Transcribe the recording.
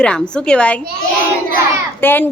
ગ્રામ. શું કહેવાય? 10.